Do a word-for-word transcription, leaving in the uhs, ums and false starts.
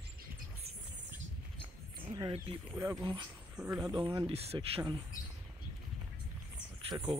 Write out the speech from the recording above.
Alright people, we are going further down on this section. Check out.